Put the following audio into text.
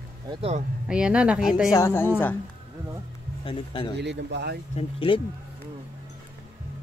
Ito. Ayan na, nakita yung Ang isa, saan isa? Ano? Ano? Gilid ng bahay. Saan? Kilid?